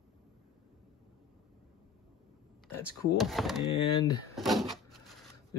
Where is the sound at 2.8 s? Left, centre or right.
Centre.